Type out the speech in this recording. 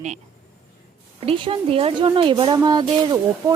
Audition দেওয়ার জন্য এবার আমাদের ওপর।